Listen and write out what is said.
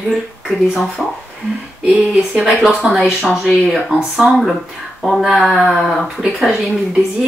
Adultes que des enfants. Et c'est vrai que lorsqu'on a échangé ensemble, on a, en tous les cas, j'ai Émile Bézier.